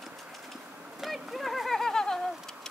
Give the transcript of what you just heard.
Good girl.